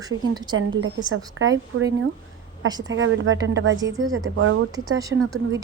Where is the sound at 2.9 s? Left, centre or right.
Right.